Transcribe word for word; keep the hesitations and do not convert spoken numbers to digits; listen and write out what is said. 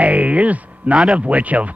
A's, none of which have